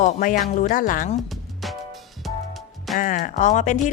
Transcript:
ออกมายังรูด้านหลัง ออกมาเป็นที่